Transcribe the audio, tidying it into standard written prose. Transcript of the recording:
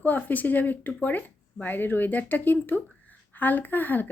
অফিসে যাবে একটু পরে। বাইরের ওয়েদারটা কিন্তু হালকা হালকা।